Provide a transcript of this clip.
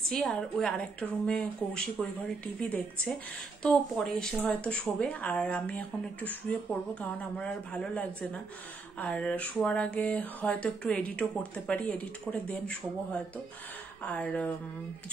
আর ওই আরেকটা রুমে কৌশিক ওই ঘরে টিভি দেখছে, তো পরে এসে হয়তো শোবে। আর আমি এখন একটু শুয়ে পড়বো, কারণ আমার আর ভালো লাগছে না। আর শোয়ার আগে হয়তো একটু এডিটও করতে পারি, এডিট করে দেন শোবো হয়তো। আর।